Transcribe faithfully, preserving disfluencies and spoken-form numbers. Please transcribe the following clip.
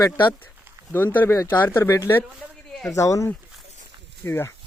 भेटतात. दोन तर भे- चार तर भेटलेत, तर जाऊन येऊया.